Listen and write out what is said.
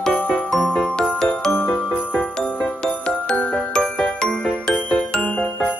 (no speech)